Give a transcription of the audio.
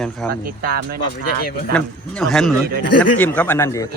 นครับ ฝากติดตามด้วยนะคะ น้ำแฮมหมูน้ำจิ้มครับอันนั้นเดี๋ยว